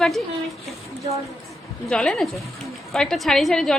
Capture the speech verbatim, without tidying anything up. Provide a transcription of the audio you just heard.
বাটি জল জল এনেছো? কয়েকটা ছাড়িয়ে ছাড়িয়ে জল।